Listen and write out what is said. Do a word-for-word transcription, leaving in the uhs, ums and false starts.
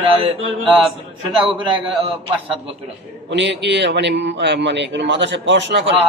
সেটাও প্রায় পাঁচ সাত বছর আছে। উনি কি মানে মানে কোনো মাদ্রাসায় পড়াশোনা করে?